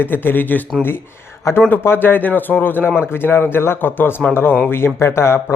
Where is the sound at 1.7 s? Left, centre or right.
Left.